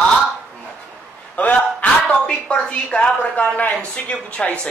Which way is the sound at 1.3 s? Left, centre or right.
Left.